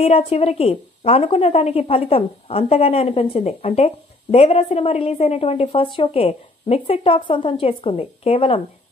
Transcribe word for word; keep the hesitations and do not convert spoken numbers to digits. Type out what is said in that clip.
తీరా చివరికి అనుకున్న దానికి ఫలితం అంతగానే అనిపించింది. అంటే దేవరా సినిమా రిలీజ్ అయినటువంటి ఫస్ట్ షోకే మిక్స్డ్ టాక్ సొంతం చేసుకుంది. కేవలం